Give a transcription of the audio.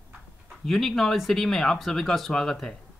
Unique knowledge city में आप सभी का स्वागत है।